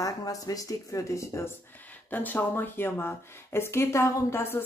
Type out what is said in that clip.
Was wichtig für dich ist. Dann schauen wir hier mal. Es geht darum, dass es